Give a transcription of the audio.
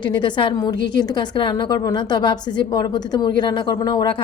নিতেছে। আর মুরগি কিন্তু আজকে রান্না করবো না, তবে ভাবছি যে পরবর্তীতে মুরগি রান্না করবো না, ওরা।